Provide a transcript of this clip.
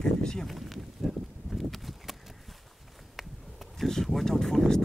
Can you see him? Yeah. Just watch out for the